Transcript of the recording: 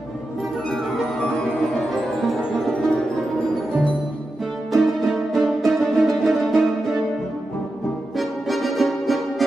(no speech)